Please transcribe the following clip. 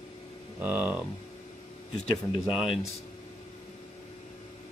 Just different designs.